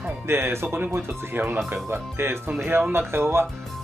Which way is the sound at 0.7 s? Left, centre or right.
Right.